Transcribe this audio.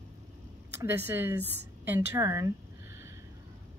This is, in turn,